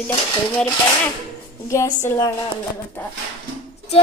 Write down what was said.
देखो मेरे पे ना गैस चलाना लगा था।